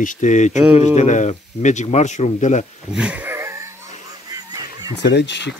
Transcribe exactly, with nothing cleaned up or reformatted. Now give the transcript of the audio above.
Niște ciuperci de alea, magic mushroom de alea. Înțelegi? Și